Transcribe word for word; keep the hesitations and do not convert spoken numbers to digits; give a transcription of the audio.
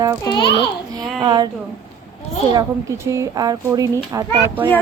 হলো, আর সেরকম কিছুই আর করিনি। আর তারপরে।